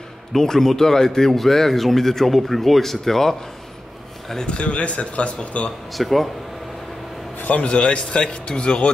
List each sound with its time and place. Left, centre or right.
0.3 s a man's voice: centre
4.5 s speech: left
5.9 s speech: centre
7.4 s a man's voice: left
7.7 s a man's voice: left